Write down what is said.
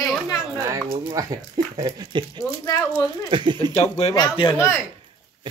Này, uống này. Uống ra uống này. Cháu Quế bảo tiền này.